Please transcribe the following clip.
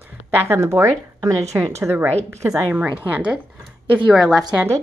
Back on the board, I'm going to turn it to the right because I am right-handed. If you are left-handed,